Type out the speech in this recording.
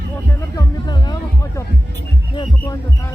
โอเค รับชมนี้แล้วก็ขอจบเนี่ยขบวนสุดท้าย